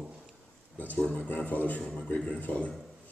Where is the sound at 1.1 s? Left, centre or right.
Left.